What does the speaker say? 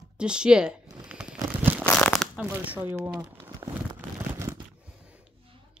this year. I'm gonna show you all.